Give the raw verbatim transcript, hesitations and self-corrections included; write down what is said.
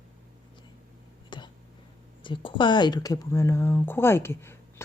이제 코가 이렇게 보면은 코가 이렇게.